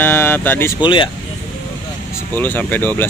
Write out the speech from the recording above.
Tadi 10 ya? 10 sampai 12.